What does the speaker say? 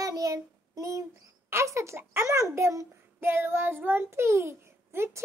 Banyan, neem, etc. Among them, there was one tree which